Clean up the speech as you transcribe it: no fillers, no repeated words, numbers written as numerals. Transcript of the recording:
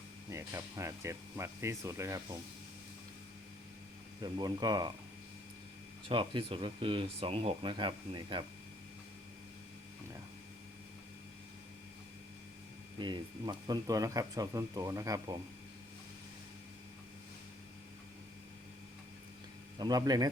เนี่ยครับ57มักที่สุดเลยครับผม ส่วนบนก็ ชอบที่สุดก็คือ 26 นะครับนี่ครับ นะ นี่หมักต้นตัวนะครับ ชอบต้นตัวนะครับผม สำหรับเลขใน